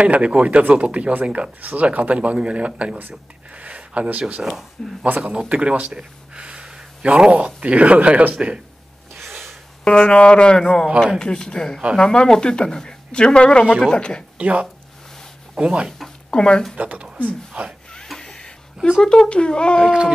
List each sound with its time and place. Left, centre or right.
0.0 s speech: right
5.0 s speech: right
5.3 s speech: right
9.1 s snort: centre
9.8 s speech: centre
14.4 s speech: right
16.3 s speech: centre
16.7 s speech: right
18.0 s a sound: centre
18.9 s speech: centre